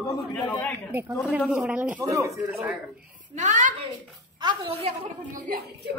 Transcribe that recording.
ଦେଖନ୍ତୁ କେମିତି ଝଗଡ଼ା ଲାଗୁଛି।